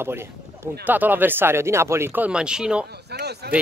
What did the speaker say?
Napoli, puntato l'avversario di Napoli col mancino.